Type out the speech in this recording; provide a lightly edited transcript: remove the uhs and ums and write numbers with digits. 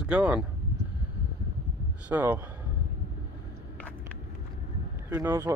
Gone. So, who knows what